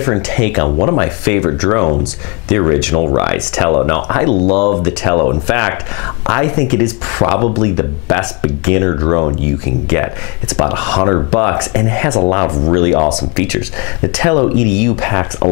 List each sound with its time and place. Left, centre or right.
0.0 s speech: centre